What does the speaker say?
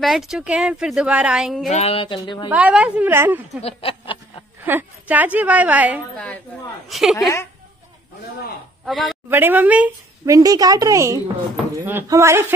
बैठ चुके हैं, फिर दोबारा आएंगे। बाय बाय सिमरन। चाची बाय बाय। बड़ी मम्मी भिंडी काट रही हमारे।